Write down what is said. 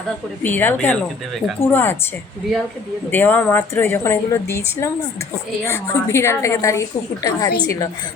বিড়াল কেন, কুকুরও আছে। দেওয়া মাত্রই যখন এগুলো দিয়েছিলাম না, তখন বিড়ালটাকে দাঁড়িয়ে কুকুরটা খাচ্ছিল।